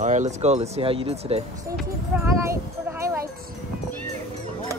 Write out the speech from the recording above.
All right, let's go. Let's see how you do today. Stay tuned for the highlights.